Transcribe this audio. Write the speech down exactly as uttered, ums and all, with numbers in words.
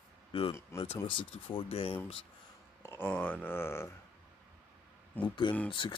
Your Nintendo sixty-four games on uh, Mupen sixty.